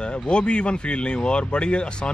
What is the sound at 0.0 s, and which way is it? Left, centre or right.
Speech, left.